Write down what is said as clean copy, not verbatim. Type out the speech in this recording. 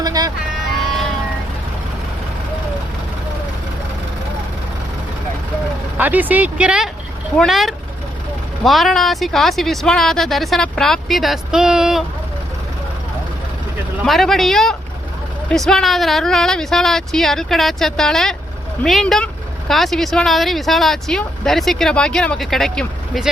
சொல்லுங்க. அதிசீக்கிர புனர் வாரணாசி காசி விஸ்வநாத தரிசன பிராப்தி தஸ்து. மறுபடியும் விஸ்வநாதர் அருளால விசாலாட்சி அருள்கடாட்சத்தால மீண்டும் காசி விஸ்வநாதரையும் விசாலாட்சியும் தரிசிக்கிற பாக்கியம் நமக்கு கிடைக்கும். விஜய்.